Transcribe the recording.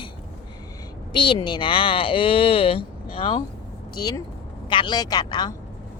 ປີ້ນนี่นะ เออ เอา กิน กัดเลย กัดเอา